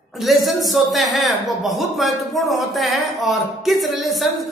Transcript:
Relations होते हैं वो बहुत महत्वपूर्ण होते हैं। और किस रिलेशन?